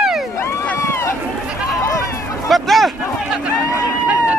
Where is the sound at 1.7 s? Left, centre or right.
Left.